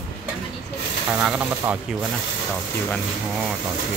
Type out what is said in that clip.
ใครมาก็ต้องมาต่อคิวกันนะ ต่อคิวกันอ๋อต่อคิว